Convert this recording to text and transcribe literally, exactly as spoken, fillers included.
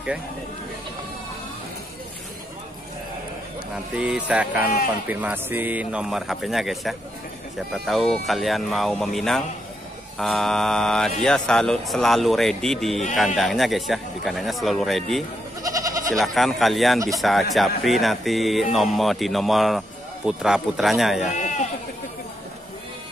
Oke. Nanti saya akan konfirmasi nomor H P-nya guys ya. Siapa tahu kalian mau meminang. Uh, dia selalu, selalu ready di kandangnya guys ya. Di kandangnya selalu ready. Silahkan kalian bisa japri nanti nomor di nomor putra-putranya ya.